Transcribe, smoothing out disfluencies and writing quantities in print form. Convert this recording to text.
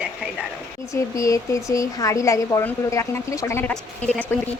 দেখাই, দাঁড়াও। এই যে বিয়েতে যেই হাঁড়ি লাগে বরণগুলো রাখে না কি।